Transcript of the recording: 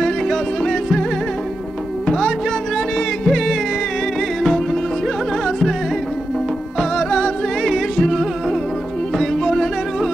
Կազմեցեք, Քաջ Անդրանիկին օգնության հասեք, Արազի շուրջ զինվորներու։